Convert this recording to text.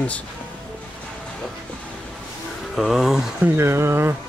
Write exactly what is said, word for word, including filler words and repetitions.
Oh, yeah.